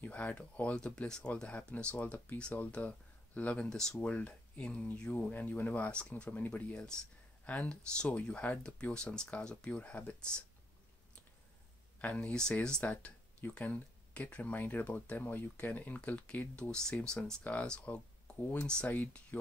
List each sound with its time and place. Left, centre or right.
0.0 s speech: centre
12.0 s speech: centre